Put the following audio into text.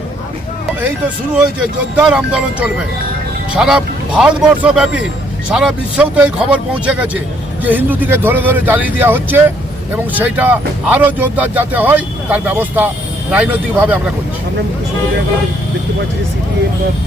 এই তো শুরু হয়েছে, জোরদার আন্দোলন চলবে সারা ভারতবর্ষ ব্যাপী, সারা বিশ্বেও তো এই খবর পৌঁছে গেছে যে হিন্দুদিকে ধরে ধরে জ্বালিয়ে দেওয়া হচ্ছে এবং সেইটা আরও জোরদার যাতে হয় তার ব্যবস্থা রাজনৈতিকভাবে আমরা করছি। আমরা দেখতে পাচ্ছি যে সিপিএম বা।